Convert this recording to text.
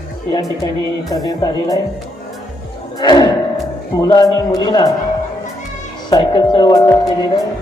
या ठिकाणी करण्यात आलेलं आहे. मुलं आणि मुलींना सायकलचं वाटप केलेलं आहे.